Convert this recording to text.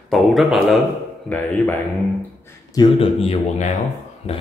Tủ rất là lớn để bạn chứa được nhiều quần áo.